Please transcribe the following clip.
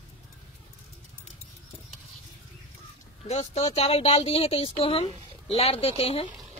दोस्तों चावल डाल दिए हैं तो इसको हम लार देते हैं।